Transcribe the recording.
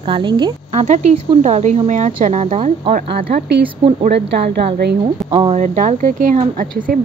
पका लेंगे। आधा टीस्पून डाल रही हूँ मैं यहाँ चना दाल और आधा टीस्पून उड़द दाल डाल रही हूँ और डाल करके हम अच्छे से